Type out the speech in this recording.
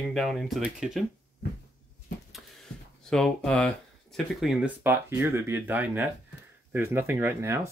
Down into the kitchen. So typically in this spot here, there'd be a dinette. There's nothing right now,